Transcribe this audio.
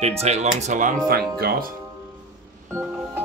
Didn't take long to land, thank God.